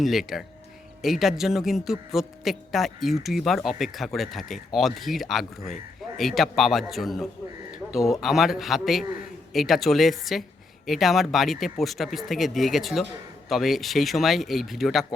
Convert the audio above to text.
Letter. এইটার জন্য কিন্তু প্রত্যেকটা ইউটিউবার অপেক্ষা করে থাকে অধীর আগ্রহে এইটা পাওয়ার জন্য। তো আমার হাতে এইটা চলে এসছে। এটা আমার বাড়িতে পোস্ট অফিস থেকে দিয়ে গেছিলো, তবে সেই সময় এই ভিডিওটা।